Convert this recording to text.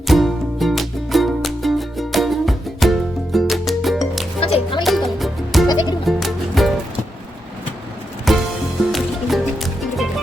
আছে, আমার।